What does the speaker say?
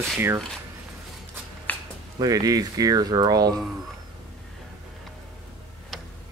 Here. Look at these gears are all.